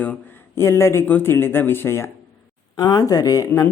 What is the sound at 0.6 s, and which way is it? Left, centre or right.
Speech, left.